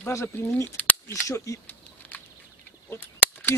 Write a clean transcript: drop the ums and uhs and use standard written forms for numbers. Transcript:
Даже применить еще и вот.